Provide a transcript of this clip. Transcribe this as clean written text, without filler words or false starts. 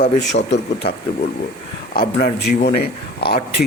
সতর্ক থাকতে বলবো। আপনার জীবনে আর্থিক।